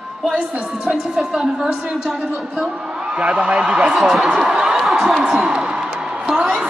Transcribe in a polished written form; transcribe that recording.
What is this, the 25th anniversary of Jagged Little Pill? Guy behind you got Is it 25 or 20? 5?